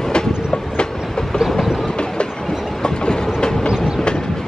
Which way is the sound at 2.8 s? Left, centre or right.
Left.